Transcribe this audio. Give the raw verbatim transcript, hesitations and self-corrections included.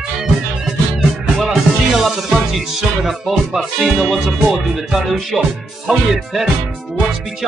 Well, I seen a lot of fancy sucking a pump. I seen the ones afore do the tattoo shop. How you pet? What's be